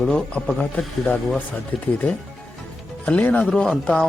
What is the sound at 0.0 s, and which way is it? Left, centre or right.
Speech, centre.